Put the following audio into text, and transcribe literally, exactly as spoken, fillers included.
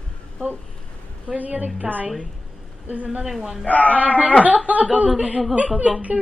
Oh, where's the other Going this guy? way? There's another one. Oh Ah! no! Go, go, go, go, go, go, go.